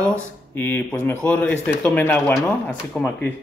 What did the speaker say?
Y pues mejor tomen agua, ¿no? Así como aquí.